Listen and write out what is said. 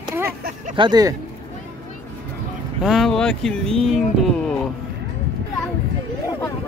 Cadê? Ah, lá que lindo!